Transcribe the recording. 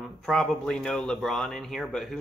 Probably no LeBron in here, but who